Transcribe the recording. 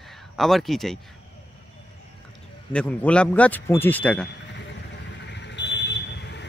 আবার কি চাই? দেখুন গোলাপ গাছ 25 টাকা।